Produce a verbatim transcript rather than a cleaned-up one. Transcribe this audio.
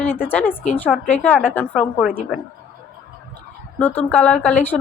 নিতে চান, স্ক্রিনশট রেখে অর্ডার কনফার্ম করে দিবেন। নতুন কালার কালেকশন।